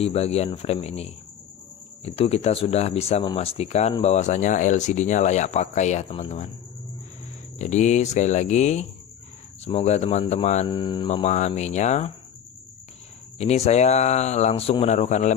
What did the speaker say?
Di bagian frame ini. Itu kita sudah bisa memastikan bahwasanya LCD-nya layak pakai ya teman-teman. Jadi sekali lagi semoga teman-teman memahaminya. Ini saya langsung menaruhkan lem.